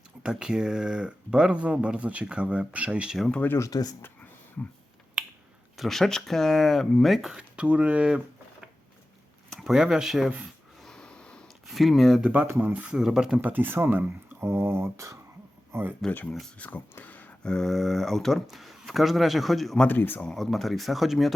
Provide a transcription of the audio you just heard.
Takie bardzo, bardzo ciekawe przejście. Ja bym powiedział, że to jest troszeczkę myk, który pojawia się w filmie The Batman z Robertem Pattinsonem od... Oj, wyleciał mi nazwisko. Autor. W każdym razie chodzi o Matt Reeves, od Matta Reevesa. Chodzi mi o to,